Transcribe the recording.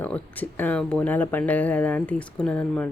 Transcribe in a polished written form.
వచ్చి బోనాల పండగ కదా అని తీసుకున్నాను అనమాట.